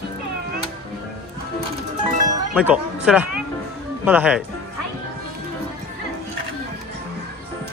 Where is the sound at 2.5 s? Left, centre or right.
Centre.